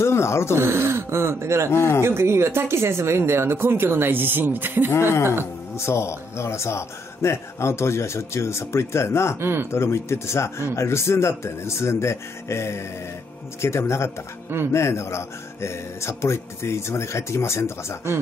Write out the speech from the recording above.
いうのあると思うんだよ。うん、だから、よく言うよ、滝先生も言うんだよ、根拠のない自信みたいな。うん、そう。だからさ、ね、あの当時はしょっちゅう札幌行ってたよな。どれも行っててさ、あれ留守電だったよね。留守電で、携帯もなかったか。ね、だから、札幌行ってていつまで帰ってきませんとかさ。